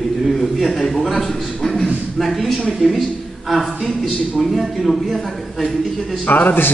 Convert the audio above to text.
Η οποία θα υπογράψει τη συμφωνία, να κλείσουμε κι εμείς αυτή τη συμφωνία την οποία θα επιτύχετε εσείς. Άρα τη